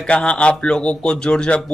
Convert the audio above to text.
कहाँ आप लोगों को जॉर्जिया।